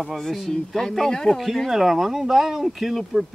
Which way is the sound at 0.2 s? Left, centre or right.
Centre.